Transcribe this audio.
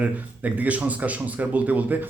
একদিকে সংস্কার সংস্কার বলতে বলতে।